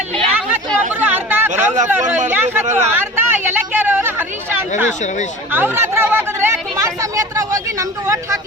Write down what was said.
ಲಿಯಾಖತ್ ಒಬ್ರು ಅರ್ಧ ಬರಲ್ಲ, ಫೋನ್ ಮಾಡಿದ್ರು ಬರಲ್ಲ. ಅರ್ಧ ಎಲಕೆರೆಯವರು ಹರೀಶ ಅಂತ. ಅವ್ರ ಹತ್ರ ಹೋಗಿದ್ರೆ, ಕುಮಾರಸ್ವಾಮಿ ಹತ್ರ ಹೋಗಿ ನಮ್ಗೆ ಓಟ್.